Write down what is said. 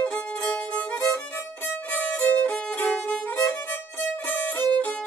(no speech)